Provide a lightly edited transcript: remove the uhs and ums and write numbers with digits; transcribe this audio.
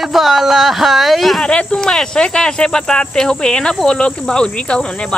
वाला है। अरे तुम ऐसे कैसे बताते हो बे, ना बोलो कि भौजी का होने वाला।